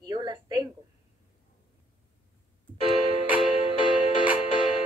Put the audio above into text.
Yo las tengo.